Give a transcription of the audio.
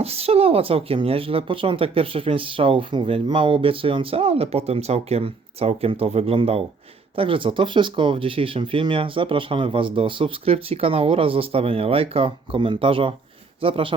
Strzelała całkiem nieźle. Początek, pierwsze 5 strzałów, mówię, mało obiecujące, ale potem całkiem, całkiem to wyglądało. Także co, to wszystko w dzisiejszym filmie. Zapraszamy Was do subskrypcji kanału oraz zostawienia lajka, komentarza. Zapraszamy.